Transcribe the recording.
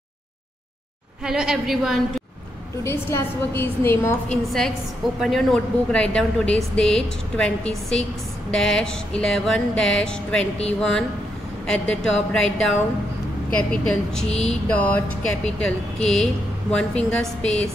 Hello everyone. Today's classwork is name of insects. Open your notebook, write down today's date 26-11-21. At the top write down capital G dot capital K, one finger space.